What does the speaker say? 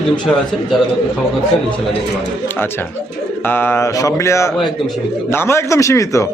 ডিম সহ আছে, যারা নতুন খাবার খাচ্ছেন ইনশাল্লাহ নিতে পারবেন। আচ্ছা, সব মিলিয়ে দামও একদম সীমিত। দামও একদম সীমিত।